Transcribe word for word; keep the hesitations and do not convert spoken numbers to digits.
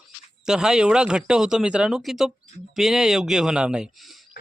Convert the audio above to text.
तर हा एवढा घट्ट होतो मित्रांनो की तो पिण्यायोग्य होणार नाही.